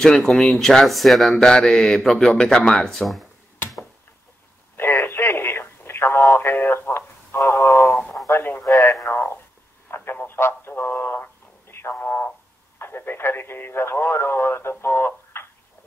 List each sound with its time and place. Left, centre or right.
0.0 s speech: centre
1.3 s speech: centre
4.7 s radio: left
8.6 s radio: left
9.1 s radio: left
9.8 s a sound: left
11.9 s radio: left
12.7 s a sound: left